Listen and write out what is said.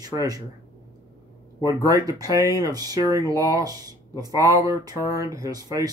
treasure. What great the pain of searing loss, the father turned his face.